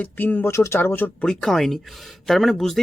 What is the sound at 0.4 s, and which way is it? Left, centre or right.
Speech, left.